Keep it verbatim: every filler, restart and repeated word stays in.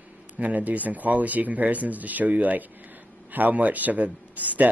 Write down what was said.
I'm gonna do some quality comparisons to show you like how much of a step.